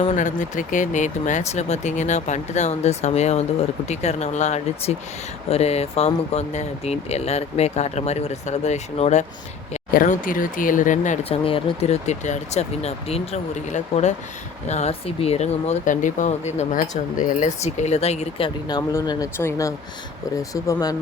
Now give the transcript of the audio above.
நடந்துகிட்ருக்கு. நேற்று மேட்ச்சில் பார்த்தீங்கன்னா பண்ட்டு தான் வந்து செமையாக வந்து ஒரு குட்டிக்காரனெல்லாம் அடித்து ஒரு ஃபார்முக்கு வந்தேன் அப்படின்ட்டு எல்லாருக்குமே காட்டுற மாதிரி ஒரு செலிப்ரேஷனோட 227 ரன் அடித்தாங்க. 228 அடித்தா வின் அப்படின்ற ஒரு இலக்கோட ஆர்சிபி இறங்கும் போது கண்டிப்பாக வந்து இந்த மேட்ச் வந்து எல்எஸ்ஜி கையில் தான் இருக்குது அப்படின்னு நாமளும் நினச்சோம். ஏன்னா ஒரு சூப்பர்மேன்.